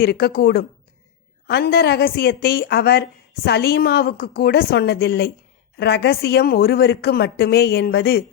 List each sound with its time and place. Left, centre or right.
0.0 s a woman's voice: left